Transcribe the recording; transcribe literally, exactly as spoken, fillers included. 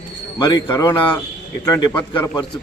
మరి కరోనా ఇట్లాంటి విపత్కర పరిస్థితులు.